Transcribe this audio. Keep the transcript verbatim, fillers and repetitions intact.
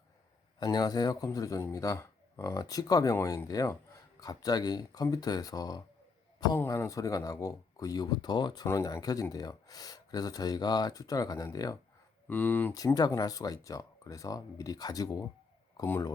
안녕하세요, 컴소리존입니다. 어, 치과병원인데요. 갑자기 컴퓨터에서 펑 하는 소리가 나고 그 이후부터 전원이 안 켜진대요. 그래서 저희가 출장을 갔는데요. 음, 짐작은 할 수가 있죠. 그래서 미리 가지고 건물로.